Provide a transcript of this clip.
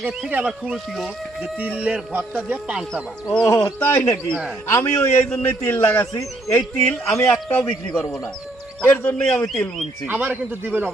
আগের থেকে আমার খুবই প্রিয় যে তিলের ভর্তা দিয়ে পান্তা ভাত। ও তাই নাকি? হ্যাঁ। আমিও এই জন্যই তিল লাগাচ্ছি। এই তিল আমি একটাও বিক্রি করব না, এর জন্যই আমি তিল বুনছি। আমার কিন্তু দিবেন।